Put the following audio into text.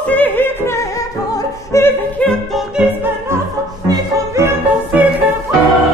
Si crepar, il vecchietto di speranza mi conviene si crepar.